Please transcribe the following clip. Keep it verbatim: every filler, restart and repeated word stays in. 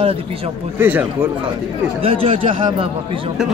هذه pigeon poule. Pigeon poule خاوتي، pigeon. دجاجه حمامه pigeon.